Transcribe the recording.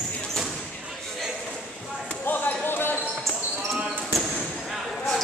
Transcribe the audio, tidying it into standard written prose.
Ball guys, ball guys.